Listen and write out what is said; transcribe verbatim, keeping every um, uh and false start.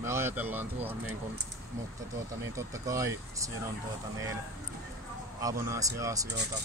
Me ajatellaan tuohon, niin kun, mutta tuota, niin totta kai siinä on tuota, niin, avonaisia asioita.